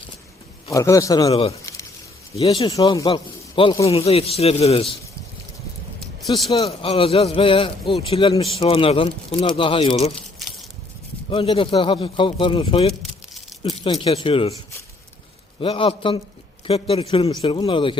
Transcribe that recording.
Arkadaşlar merhaba. Yeşil soğan balkonumuzda yetiştirebiliriz. Tıska alacağız veya bu çillenmiş soğanlardan, bunlar daha iyi olur. Öncelikle hafif kabuklarını soyup üstten kesiyoruz. Ve alttan kökleri çürümüştür. Bunları da